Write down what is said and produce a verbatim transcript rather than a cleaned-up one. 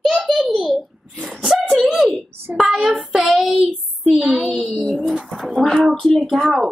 Chantilly! Chantilly! Pie Face! Uau, que legal!